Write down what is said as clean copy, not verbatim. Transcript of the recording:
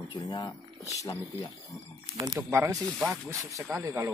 Munculnya Islam itu ya. Bentuk barang sih bagus sekali kalau.